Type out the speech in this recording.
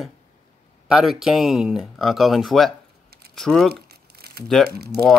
Patrick Kane, encore une fois. Trug de.